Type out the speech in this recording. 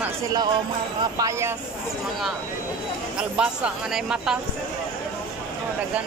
Sila o mga kapayas, mga kalbasa nga nay mata. Oh, daghan.